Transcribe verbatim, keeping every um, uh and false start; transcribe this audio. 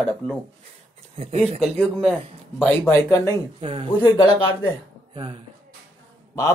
हड़प लूं। इस कलयुग में भाई भाई का नहीं, हाँ। उसे गला काट दे। हाँ। बाप।